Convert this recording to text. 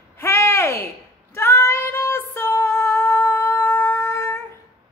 Hey, dinosaur!